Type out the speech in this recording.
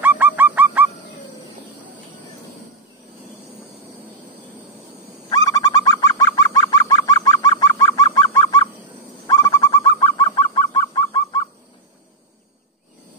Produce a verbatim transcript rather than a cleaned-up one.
(no speech)